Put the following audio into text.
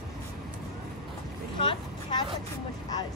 Cats have too much.